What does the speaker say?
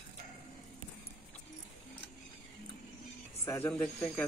सहजन देखते हैं।